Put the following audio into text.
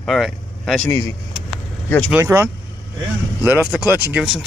All right, nice and easy. You got your blinker on? Yeah. Let off the clutch and give it some.